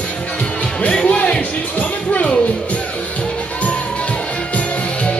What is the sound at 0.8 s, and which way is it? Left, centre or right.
Music, left.